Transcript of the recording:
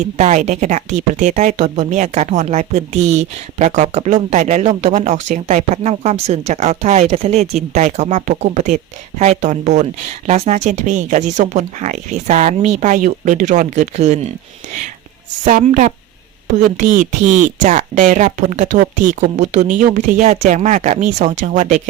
นใต้ในขณะที่ประเทศไทยตอนบนมีอากาศร้อนหลายพื้นที่ ประกอบกับลมใต้และลมตะวันออกเฉียงใต้พัดนำความชื้นจากอ่าวไทยและทะเลจีนใต้เข้ามาปกคลุมประเทศไทยตอนบน ลักษณะเช่นนี้ก็สิส่งผลให้ภาคอีสานมีพายุฤดูร้อนเกิดขึ้น สำหรับ พื้นที่ที่จะได้รับผลกระทบที่กรมอุตุนิยมวิทยาแจ้งมาก็มี 2 จังหวัดได้แก่